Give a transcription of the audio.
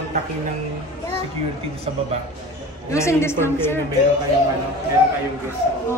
Taki ng security sa baba. Using this lang, sir. Na meron kayong guest.